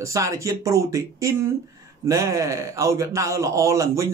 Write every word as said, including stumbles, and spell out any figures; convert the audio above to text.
សារជាតិប្រូតេអ៊ីនណែឲ្យវាដើរល្អឡើងវិញ។